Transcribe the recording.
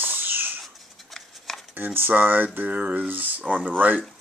Inside there is, on the right,